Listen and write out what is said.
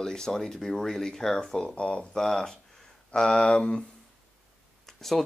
So I need to be really careful of that. So